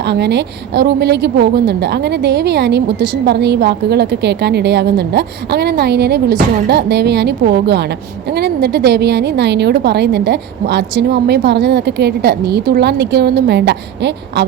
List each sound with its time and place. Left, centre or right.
0.0 s a woman's voice: right